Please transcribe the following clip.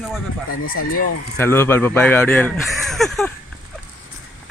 No salió. Saludos para el papá de Gabriel.